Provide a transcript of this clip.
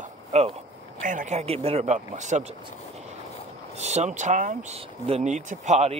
Oh, man, I gotta get better about my subjects. Sometimes the need to potty.